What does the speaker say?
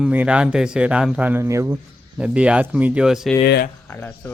Mummy રાંધે છે, રાંધવાનું ને એવું. ને દી આથમી ગયો છે, 6:30.